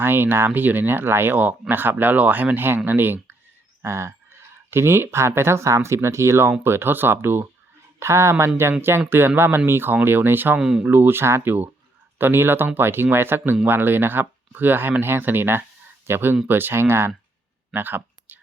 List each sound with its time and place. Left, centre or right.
0.0 s speech: right
3.8 s speech: right
10.6 s speech: centre
10.8 s speech: right
17.7 s a sound: right